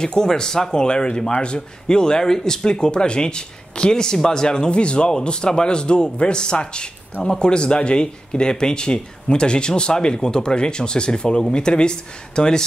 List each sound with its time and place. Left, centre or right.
0.0 s speech: centre